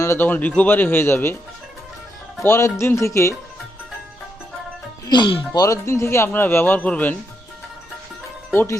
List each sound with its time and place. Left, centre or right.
0.0 s speech: left
0.3 s speech: left
2.4 s speech: left
5.0 s speech: left
5.5 s speech: left
6.7 s speech: centre